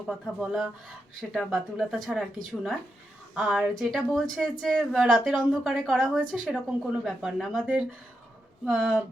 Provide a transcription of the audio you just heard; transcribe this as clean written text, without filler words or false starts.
কথা বলা সেটা বাতুলতা ছাড়া আর কিছু নয়। আর যেটা বলছে যে রাতের অন্ধকারে করা হয়েছে, সেরকম কোনো ব্যাপার না। আমাদের।